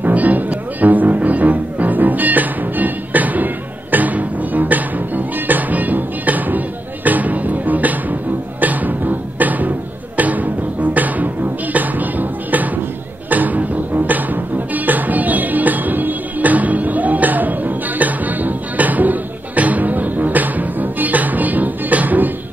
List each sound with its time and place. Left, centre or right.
0.0 s music: right